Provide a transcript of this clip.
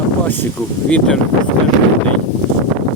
На пасіку вітер скажений.